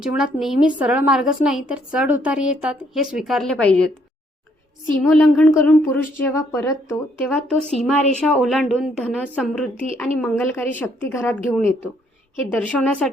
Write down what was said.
जीवनात नेहमी सरळ मार्गच नाही तर चढ उतार येतात, हे स्वीकारले पाहिजेत. सीमोल्लंघन करून पुरुष जेव्हा परततो तेव्हा तो सीमारेषा ओलांडून धन, समृद्धी आणि मंगलकारी शक्ती घरात घेऊन येतो, हे दर्शवण्यासाठी.